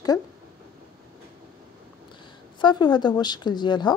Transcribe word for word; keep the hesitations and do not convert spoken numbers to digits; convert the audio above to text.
صافي، وهذا هو الشكل ديالها.